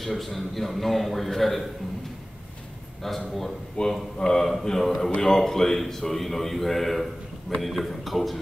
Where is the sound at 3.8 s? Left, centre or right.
Centre.